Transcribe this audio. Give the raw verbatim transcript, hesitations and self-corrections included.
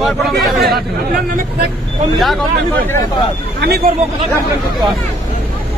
আপনার নামে কোথায় আমি করবো, কোথায় কমপ্লেন করতে হয়।